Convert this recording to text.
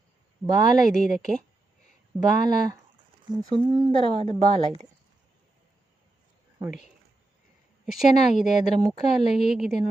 ಬಾಲ ಇದೆ ಇದಕ್ಕೆ, ಬಾಲ ಸುಂದರವಾದ ಬಾಲ ಇದೆ ನೋಡಿ, ಎಷ್ಟು ಚೆನ್ನಾಗಿದೆ. ಅದರ ಮುಖ ಎಲ್ಲ ಹೇಗಿದೆ ನೋಡಿ.